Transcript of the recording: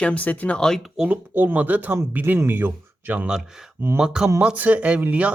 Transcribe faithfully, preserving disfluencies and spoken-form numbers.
Şemseddin'e ait olup olmadığı tam bilinmiyor canlar. Makamat-ı Evliya.